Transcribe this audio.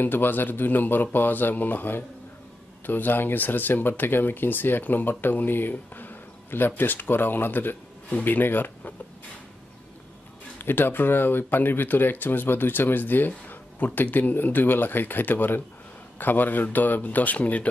কিন্তু বাজারে 2 নম্বরও পাওয়া যায় মনে হয়। তো জাহাঙ্গীর স্যারের চেম্বার থেকে আমি কিনছি 1 নম্বরটা, উনি ল্যাব টেস্ট করা ওনাদের ভিনেগার। এটা আপনারা ওই পানির ভিতরে 1 চামচ বা 2 চামচ দিয়ে প্রত্যেক দিন 2 বেলা খাইতে পারেন, খাবারের 10 মিনিট।